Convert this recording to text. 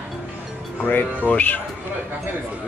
Great bush.